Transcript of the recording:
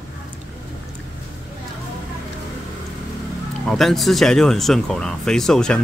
哦，但吃起来就很顺口啦，肥瘦相。